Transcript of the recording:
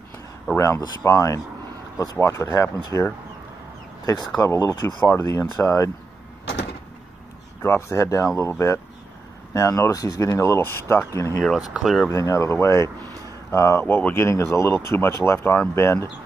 around the spine. Let's watch what happens here. Takes the club a little too far to the inside. Drops the head down a little bit. Now notice he's getting a little stuck in here. Let's clear everything out of the way. What we're getting is a little too much left arm bend.